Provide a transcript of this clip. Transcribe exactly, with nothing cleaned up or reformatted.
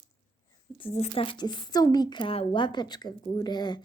To zostawcie subika, łapeczkę w górę.